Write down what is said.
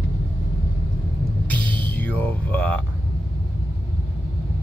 Dio va.